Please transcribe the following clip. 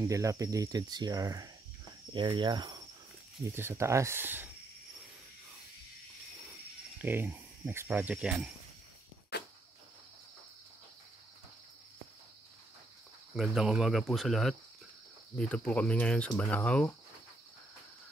Dilapidated CR area dito sa taas. Okay, next project yan. Magandang umaga po sa lahat. Dito po kami ngayon sa Banahaw.